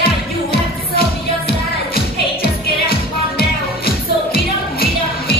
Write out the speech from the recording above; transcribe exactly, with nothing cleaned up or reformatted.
You have to show me your sign. Hey, just get up on now. So we don't, we don't, we.